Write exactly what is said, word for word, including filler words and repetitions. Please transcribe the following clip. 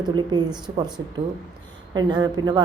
വെളുത്തുള്ളി പേസ്റ്റ് കുറച്ചിട്ടു. പിന്നെ.